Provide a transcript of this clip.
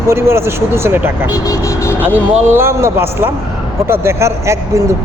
পরিবার আছে শুধু ছেলে টাকা। আমি মরলাম না বাঁচলাম ওটা দেখার এক বিন্দু।